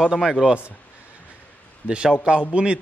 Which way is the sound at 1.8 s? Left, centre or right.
Centre.